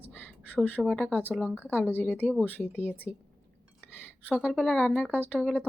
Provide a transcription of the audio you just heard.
সর্ষে বাটা, কাঁচা লঙ্কা, কালো জিরে দিয়ে বসিয়ে দিয়েছি। সকালবেলা রান্নার কাজটা হয়ে গেলে।